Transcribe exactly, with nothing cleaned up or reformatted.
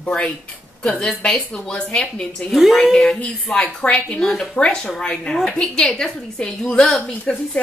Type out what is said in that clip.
Break. Because that's basically what's happening to him right now. He's like cracking under pressure right now. Yeah, that's what he said. You love me. Because he said,